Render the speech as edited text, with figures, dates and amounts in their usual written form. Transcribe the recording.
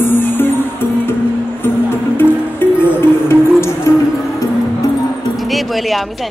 ဒီနေ့ပွဲလေးအောင်မိစံ။